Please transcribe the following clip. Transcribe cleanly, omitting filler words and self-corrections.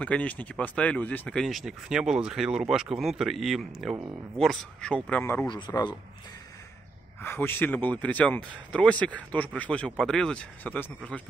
Наконечники поставили, вот здесь наконечников не было, заходила рубашка внутрь, и ворс шел прямо наружу сразу. Очень сильно был перетянут тросик, тоже пришлось его подрезать, соответственно, пришлось.